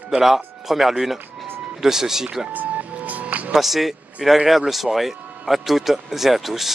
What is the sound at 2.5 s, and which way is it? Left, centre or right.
Music, right.